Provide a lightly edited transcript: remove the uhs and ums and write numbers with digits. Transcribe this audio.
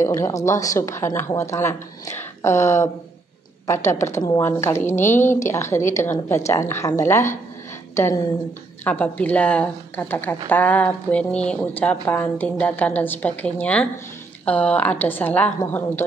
Oleh Allah Subhanahu wa Ta'ala. Pada pertemuan kali ini diakhiri dengan bacaan hamdalah, dan apabila kata-kata, Bu Eni, ucapan, tindakan, dan sebagainya ada salah, mohon untuk